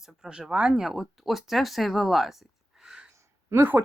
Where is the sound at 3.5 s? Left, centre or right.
Right.